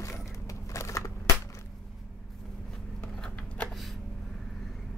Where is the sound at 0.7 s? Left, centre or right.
Left.